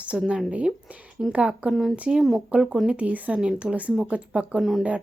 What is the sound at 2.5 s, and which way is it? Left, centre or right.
Speech, centre.